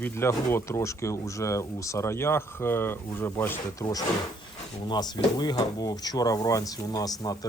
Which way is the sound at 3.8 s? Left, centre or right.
Left.